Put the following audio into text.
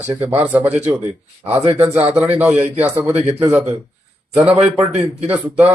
असे ते महार समाजाचे होते. आजही त्यांचं आदराने नाव या इतिहासामध्ये घेतले जातं. जनाबाई पलटीन तिने सुद्धा.